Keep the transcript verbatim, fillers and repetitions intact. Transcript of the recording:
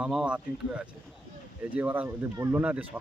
মামাও আতঙ্ক আছে। এই যে ওরা ওদের বললো না যে।